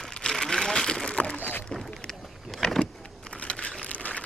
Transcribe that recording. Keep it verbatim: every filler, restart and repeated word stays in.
The blue one is ten dollars.